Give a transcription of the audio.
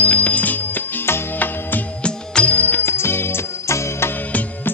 (no speech)